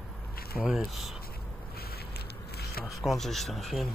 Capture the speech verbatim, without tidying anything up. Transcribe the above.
No nic. Trzeba skończyć ten film.